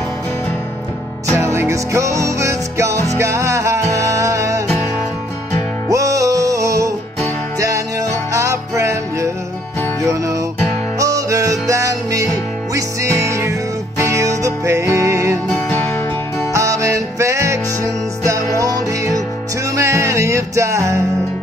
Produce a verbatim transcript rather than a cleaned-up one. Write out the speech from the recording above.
Telling us COVID's gone sky high. Whoa, Daniel, our premier, you're no older than me. We see you feel the pain of infections that won't heal. Too many have died.